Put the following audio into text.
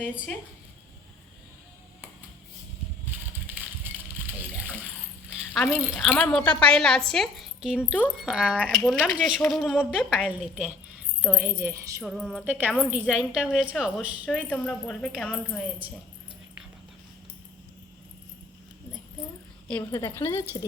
হয়েছে। এই দেখো, আমার মোটা পায়েল আছে, কিন্তু বললাম যে সরুর মধ্যে পায়েল দিতে। তো এই যে সরুর মধ্যে কেমন ডিজাইনটা হয়েছে অবশ্যই তোমরা বলবে কেমন হয়েছে। দেখতে এইভাবে দেখানো যাচ্ছে।